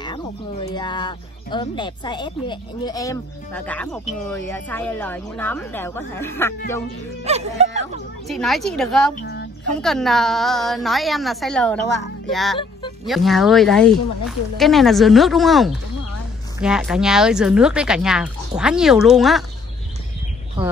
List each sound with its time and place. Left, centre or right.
0.0 s a woman's voice: centre
7.2 s speech: centre
8.3 s a woman's voice: centre
9.2 s a sound: left
9.8 s a woman's voice: centre